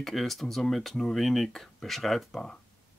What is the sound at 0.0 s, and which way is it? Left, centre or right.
Speech, centre.